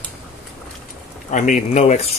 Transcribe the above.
I made no extra